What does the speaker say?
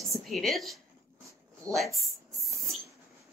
Anticipated. Let's see.